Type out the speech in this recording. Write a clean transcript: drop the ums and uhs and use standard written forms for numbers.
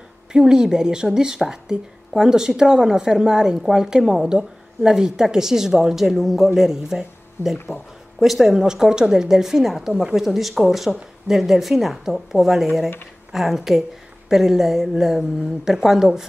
Più liberi e soddisfatti quando si trovano a fermare in qualche modo la vita che si svolge lungo le rive del Po. Questo è uno scorcio del Delfinato, ma questo discorso del Delfinato può valere anche per quando